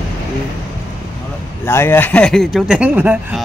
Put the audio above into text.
Lại chú Tiến.